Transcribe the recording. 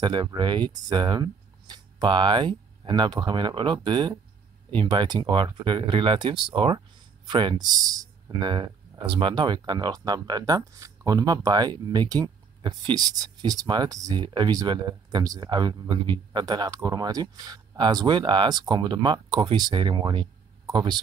Celebrate them by፣ ንሕና ብኸመይ ነብዕሎ? ብ inviting our relatives or friends፣ ንኣዝማድና ወይ ከዓ ንኣዕሩኽትና ብምዕዳም፣ ከምኡ ድማ by making a feast። Feast ማለት እዚ ዕብይ ዝበለ ከምዚ ዓብይ ምግቢ ኣዳሊኻ ትገብሮ ማለት እዩ። As well as፣ ከምኡ ድማ coffee ceremony። Coffee.